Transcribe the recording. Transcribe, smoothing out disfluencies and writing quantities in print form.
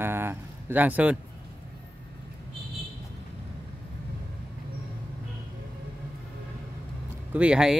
Giang Sơn. Quý vị hãy